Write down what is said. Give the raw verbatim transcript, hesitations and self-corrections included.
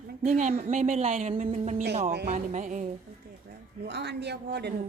นี่ไงไม่ไม่เป็นไรมันมันมันมันมีหน่อออกมานี่ไหมเออ มันแตกแล้ว หนูเอาอันเดียวพอเดี๋ยวหนู